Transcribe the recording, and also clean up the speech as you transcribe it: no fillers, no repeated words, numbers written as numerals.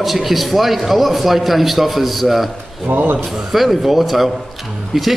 Because a lot of fly tying stuff is volatile. Fairly volatile. You take